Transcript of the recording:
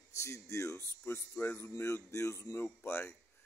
Ti, Deus, pois Tu és o meu Deus, o meu Pai.